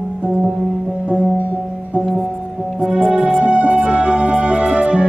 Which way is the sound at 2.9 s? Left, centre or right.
Right.